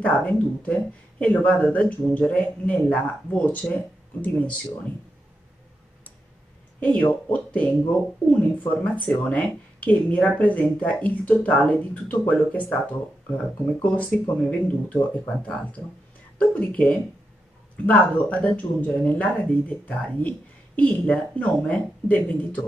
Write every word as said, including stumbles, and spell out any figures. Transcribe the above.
Vendute e lo vado ad aggiungere nella voce dimensioni e io ottengo un'informazione che mi rappresenta il totale di tutto quello che è stato eh, come costi, come venduto e quant'altro. Dopodiché vado ad aggiungere nell'area dei dettagli il nome del venditore.